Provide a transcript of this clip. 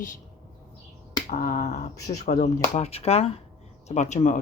A przyszła do mnie paczka. Zobaczymy, o